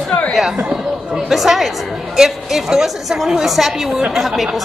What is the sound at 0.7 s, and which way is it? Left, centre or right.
Speech, centre.